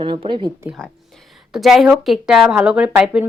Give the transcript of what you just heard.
উপরে ভিত্তি হয়। তো যাই হোক, কেকটা ভালো করে পাইপিং।